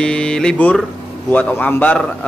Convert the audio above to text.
Libur buat Om Ambar.